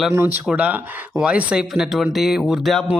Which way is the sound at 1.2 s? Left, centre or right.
Centre.